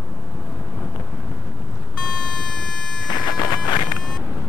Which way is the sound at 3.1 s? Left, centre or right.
Left.